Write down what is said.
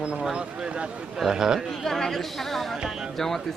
মনে হয় হ্যাঁ। বাংলাদেশ জামাত।